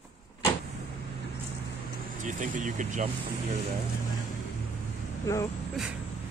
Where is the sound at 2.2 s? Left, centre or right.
Right.